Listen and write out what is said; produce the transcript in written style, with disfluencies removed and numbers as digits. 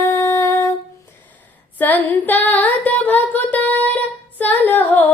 ಸಂತತ ಭಕುತರ ಸಲಹೋ.